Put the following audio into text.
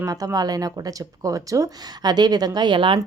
మతం వాళ్ళైనా కూడా చెప్పుకోవచ్చు. అదేవిధంగా ఎలాంటి